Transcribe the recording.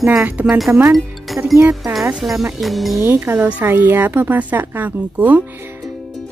Nah, teman-teman, ternyata selama ini kalau saya memasak kangkung,